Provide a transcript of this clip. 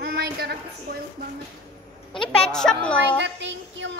Oh my God, aku spoiled banget. Ini pet shop loh. Oh my God, thank you.